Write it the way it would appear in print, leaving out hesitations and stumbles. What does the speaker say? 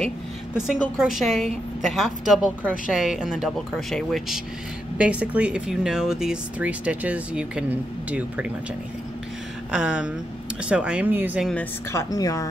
The single crochet, the half double crochet, and the double crochet, which basically, if you know these three stitches, you can do pretty much anything. So I am using this cotton yarn.